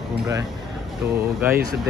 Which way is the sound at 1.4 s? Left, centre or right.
Centre.